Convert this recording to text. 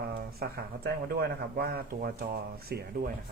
สาขาเขาแจ้งมาด้วยนะครับ ว่าตัวจอเสียด้วยนะครับ